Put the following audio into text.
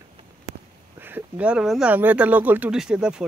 गाह्रो भन्छ। हाम्रो यता लोकल टुरिस्ट यता।